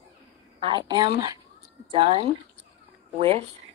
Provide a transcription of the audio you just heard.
I am done with